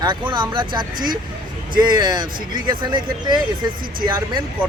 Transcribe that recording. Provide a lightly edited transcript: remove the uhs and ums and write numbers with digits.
এখন আমরা চাচ্ছি যে সিগ্রিগেশনের ক্ষেত্রে এসএসসি চেয়ারম্যান।